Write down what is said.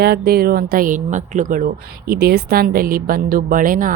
ಆಗದೆ ಇರುವಂಥ ಹೆಣ್ಮಕ್ಳುಗಳು ಈ ದೇವಸ್ಥಾನದಲ್ಲಿ ಬಂದು ಬಳೆನ.